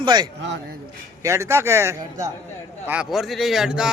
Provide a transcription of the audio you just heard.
ભાઈ. હેડતા કે? ભાભોરથી નહીં હેડતા.